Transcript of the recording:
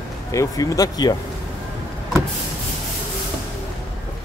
Eu filmo daqui, ó.